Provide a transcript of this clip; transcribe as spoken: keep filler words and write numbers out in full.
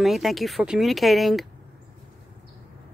Me. Thank you for communicating.